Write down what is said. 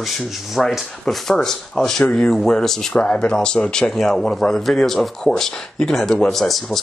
Who's right. But first, I'll show you where to subscribe and also checking out one of our other videos. Of course, you can head to the website,